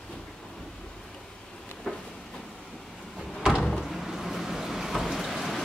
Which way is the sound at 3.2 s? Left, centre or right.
Centre.